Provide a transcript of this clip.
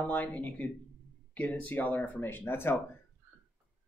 Online, and you could get and see all their information. That's how.